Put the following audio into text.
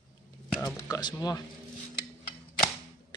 Kita buka semua.